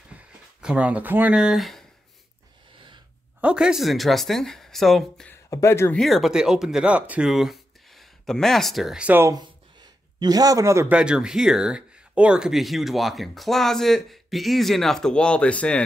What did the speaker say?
Come around the corner. Okay, this is interesting. So a bedroom here, but they opened it up to the master. So you have another bedroom here, or it could be a huge walk-in closet. Be easy enough to wall this in.